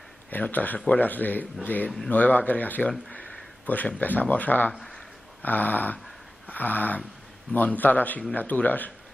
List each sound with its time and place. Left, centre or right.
0.3 s speech: left